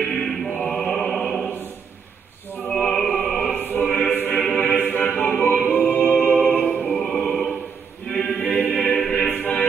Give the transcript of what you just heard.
Нас. Слава Отцу и Сыну и Святому Духу, и ныне и присно.